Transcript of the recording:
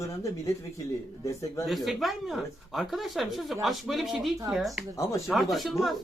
Dönemde milletvekili destek vermiyor. Destek vermiyor. Evet. Arkadaşlar bir şey söyleyeyim. Aşk böyle Ya şimdi o bir şey değil ki ya. tartışılır. Ama şimdi bak Tartışılmaz. bu.